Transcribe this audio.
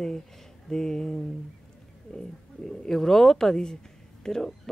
De Europa, dice. Pero